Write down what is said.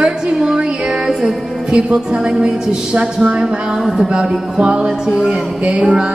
30 more years of people telling me to shut my mouth about equality and gay rights.